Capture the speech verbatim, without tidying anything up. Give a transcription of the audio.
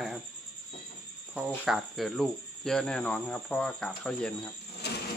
ครับ เพราะโอกาสเกิดลูกเยอะแน่นอนครับ เพราะอากาศเขาเย็นครับ